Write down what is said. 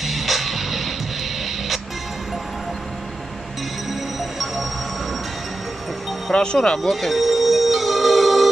Хорошо работает.